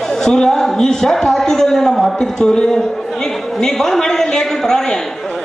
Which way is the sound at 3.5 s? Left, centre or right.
Centre.